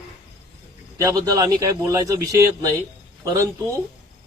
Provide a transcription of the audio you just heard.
त्याबद्दल आम्ही काही बोलायचा विषय येत नाही, परंतु.